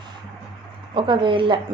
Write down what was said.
ఒకవేళ.